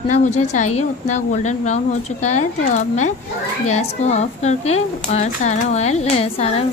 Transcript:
जितना मुझे चाहिए उतना गोल्डन ब्राउन हो चुका है। तो अब मैं गैस को ऑफ करके और सारा ऑयल सारा।